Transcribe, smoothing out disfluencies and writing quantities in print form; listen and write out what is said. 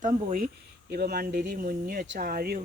പോയി. ഇപ്പോൾ മണ്ടിരി മുഞ്ഞോ ചാഴിയോ.